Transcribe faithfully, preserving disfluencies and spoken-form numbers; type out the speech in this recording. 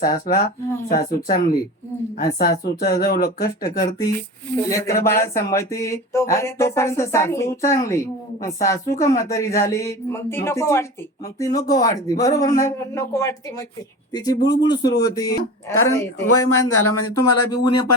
असला सासू चांगली आणि सासूचा जवळ कष्ट करती, लेकर बाळा सांभाळती आणि तोपर्यंत तोपर्यंत सासू चांगली. पण सासू का म्हातारी झाली मग ती नको तिची- वाटती. मग ती नको वाटती, बरोबर ना? नको वाटते मग ती. तिची बुळबुळ सुरू होती, कारण आहे ते. वयमान झाला म्हणजे तुम्हाला बी उन्हे पण.